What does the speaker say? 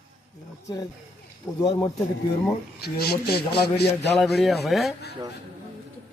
হচ্ছে পদুয়ার মোড় থেকে পিওর মোড়, পিওর মোড় থেকে জ্বালাবেড়িয়া, জ্বালাবেড়িয়া হয়ে।